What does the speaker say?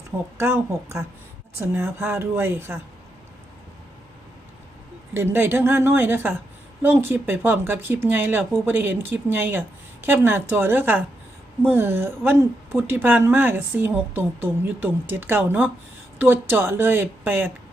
696 ค่ะวาสนาพารวยค่ะ เล่นได้ทั้งห้าน้อยเด้อค่ะลงคลิปไปพร้อมกับคลิปใหญ่แล้วผู้บ่ได้เห็นคลิปใหญ่ก็แคปหน้าจอเด้อค่ะเมื่อวันพุธที่ผ่านมาก็46ตรงๆ อยู่ตรง79เนาะตัวเจาะเลย8